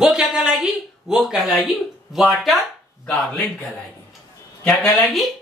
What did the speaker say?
वो क्या कहलाएगी? वो कहलाएगी वाटर गार्लैंड कहलाएगी। क्या कहलाएगी?